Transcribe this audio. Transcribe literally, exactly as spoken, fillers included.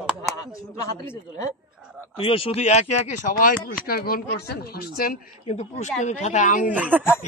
প্রিয় শুধু একে একে সবাই পুরস্কার গ্রহণ করছেন, হাসছেন, কিন্তু পুরস্কারের খাতায় আমি নেই।